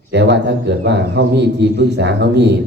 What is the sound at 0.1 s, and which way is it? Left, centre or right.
A man's voice, right.